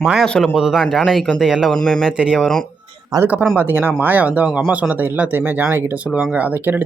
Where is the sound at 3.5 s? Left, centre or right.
Right.